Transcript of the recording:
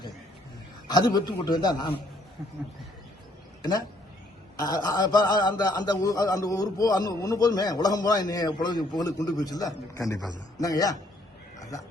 அது பெற்று கொண்டு வந்தா நானும் என்ன அந்த அந்த அந்த ஒரு அந்த ஒன்று போதுமே, உலகம் பூரா என்னை புகழ் கொண்டு போயிடுச்சுல்ல. கண்டிப்பா சார். என்னங்கய்யா? அதான்.